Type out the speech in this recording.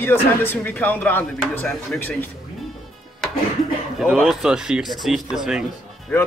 Videos sein, deswegen will ich kein unter anderen Videos sein, mit dem Gesicht. Ja, du hast so ein schieres Gesicht, deswegen. Ja,